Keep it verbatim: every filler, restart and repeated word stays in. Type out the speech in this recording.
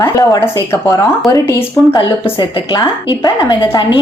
ஓட சேர்க்க போறோம். ஒரு டீஸ்பூன் கல்லுப்பு சேர்த்துக்கலாம். இப்போ நம்ம இந்த தண்ணி.